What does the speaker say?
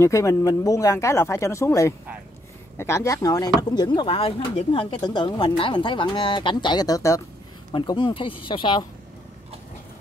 Nhiều khi mình buông ra cái là phải cho nó xuống liền. Cái cảm giác ngồi này nó cũng vững các bạn ơi, nó vững hơn cái tưởng tượng của mình. Nãy mình thấy bạn Cảnh chạy tượt tượt, mình cũng thấy sao sao.